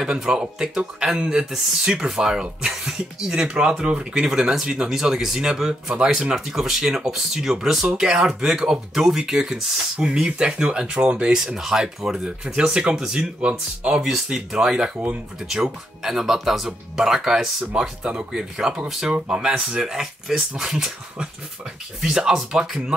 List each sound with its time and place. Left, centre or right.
0.6 s speech: centre
9.9 s speech: right
11.3 s speech: centre
13.2 s speech: right
14.0 s speech: centre
18.0 s speech: right
18.9 s speech: centre
19.1 s speech: right
22.0 s speech: centre